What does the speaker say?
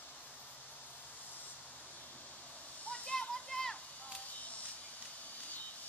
Watch out, watch out!